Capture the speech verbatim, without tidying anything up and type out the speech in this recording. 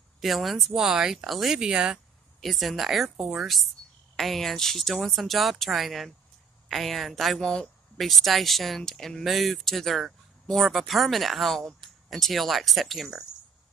Dylan's wife, Olivia, is in the Air Force, and she's doing some job training, and they won't be stationed and moved to their more of a permanent home until like September.